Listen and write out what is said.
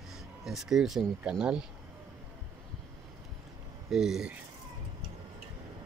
Inscribirse en mi canal.